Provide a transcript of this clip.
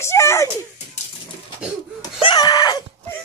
Action!